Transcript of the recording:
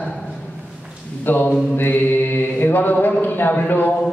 Donde Eduardo Borkin habló